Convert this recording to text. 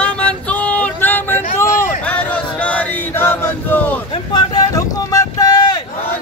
منظور، نامنظور۔ بے روزگاری نامنظور۔ امپورٹڈ حکومت تے۔